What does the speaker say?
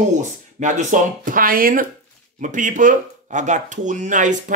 Juice. Me I do some pine. My people, I got two nice